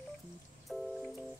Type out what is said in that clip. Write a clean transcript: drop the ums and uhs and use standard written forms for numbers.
(no speech)